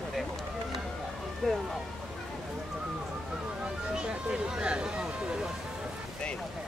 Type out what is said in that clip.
对啊。